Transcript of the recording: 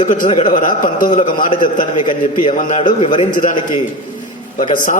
వచ్చిన గొడవరా, 19లో ఒక మాట చెప్తాను మీకు అని చెప్పి ఏమన్నాడు వివరించడానికి ఒక.